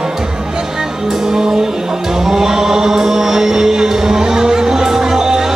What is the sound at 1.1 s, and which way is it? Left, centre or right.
Music, centre.